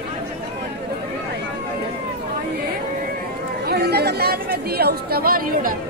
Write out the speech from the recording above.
Line में दिया उसका बारी।